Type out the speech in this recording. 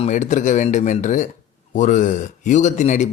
எடுத்திருக்க வேண்டும் என்று ஒரு யூகத்தின்.